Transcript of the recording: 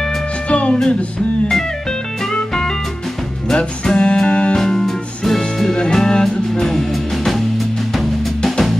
Stone in the sand. That sand, it slips to the hand of man.